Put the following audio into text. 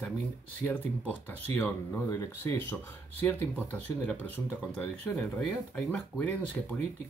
También cierta impostación, ¿no?, del exceso, cierta impostación de la presunta contradicción. En realidad hay más coherencia política.